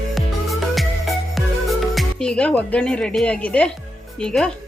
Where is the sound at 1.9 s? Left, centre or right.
Centre.